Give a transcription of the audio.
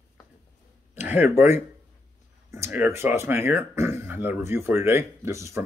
Hey everybody, Eric Sauceman here. Another review for you today. This is from